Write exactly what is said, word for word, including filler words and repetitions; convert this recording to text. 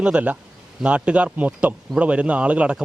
ന്നതല്ല, നാട്ടുകാർ മൊത്തം ഇവിടെ വരുന്ന ആളുകളടക്കം.